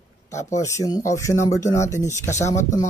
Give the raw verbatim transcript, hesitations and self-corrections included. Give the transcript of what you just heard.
Tapos yung option number two natin is kasama itong mga